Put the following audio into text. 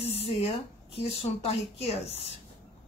Dizer que isso não está riqueza?